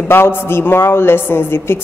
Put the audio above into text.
About the moral lessons they picked.